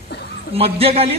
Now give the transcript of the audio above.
मध्यकालीन.